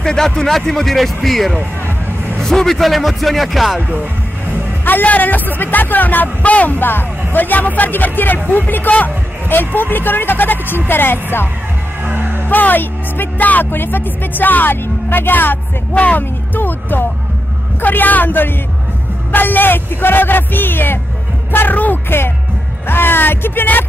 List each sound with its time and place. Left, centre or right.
0.0 s speech: centre
4.8 s a man's voice: left
12.0 s music: right
12.4 s speech: left
13.7 s a man's voice: left
15.9 s speech: left
16.2 s a man's voice: left